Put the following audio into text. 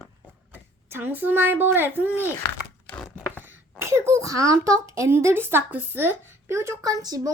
장수말벌의 승리! 크고 강한 턱 엔드리사쿠스, 뾰족한 지붕.